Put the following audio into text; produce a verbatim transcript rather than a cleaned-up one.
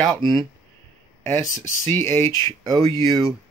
Schouten, S C H O U.